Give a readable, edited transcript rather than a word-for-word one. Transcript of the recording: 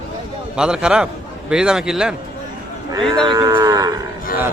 বাজার খারাপ, বেশি দামে কিনলেন?